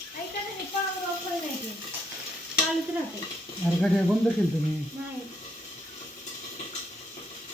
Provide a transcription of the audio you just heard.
ऐका ना, हे पॉवर ऑफ नाही ते चालूच राहते. अरे, गाड्या बंद केलं तुम्ही. नाही.